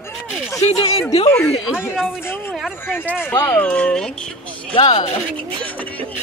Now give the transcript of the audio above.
She didn't do it. I don't know what we're doing. I just came back. Whoa. Duh.